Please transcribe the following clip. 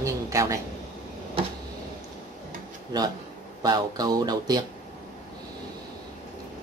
Cao này. Rồi, vào câu đầu tiên.